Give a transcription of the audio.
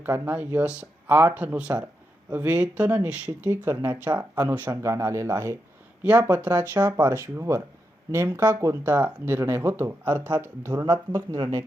S 8 नुसार वेतन निश्चिती करण्याच्या अनुषंगाने आलेला आहे. या पत्राच्या पार्श्वभूमीवर नेमका कोणता निर्णय होतो, अर्थात धोरणात्मक निर्णय.